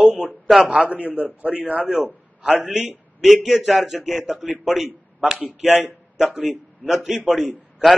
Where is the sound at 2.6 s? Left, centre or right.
Centre.